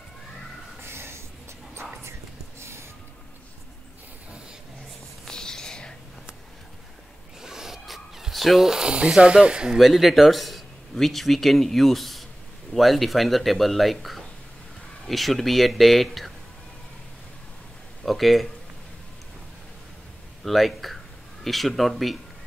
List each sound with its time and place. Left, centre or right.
0.8 s snort: right
5.3 s a sound: centre
7.4 s snake: centre
9.1 s speech: centre
9.8 s speech: centre
18.0 s speech: centre
20.4 s speech: centre